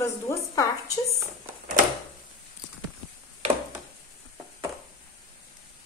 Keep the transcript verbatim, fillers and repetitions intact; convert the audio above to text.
As duas partes.